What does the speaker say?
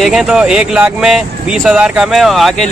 देखें तो 1 लाख में 20,000 कम है, आके।